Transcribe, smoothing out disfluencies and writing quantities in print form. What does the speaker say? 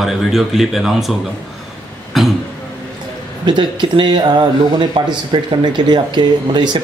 Video clip announce होगा। अभी तक कितने लोगों ने पार्टिसिपेट करने के लिए आपके, मतलब इससे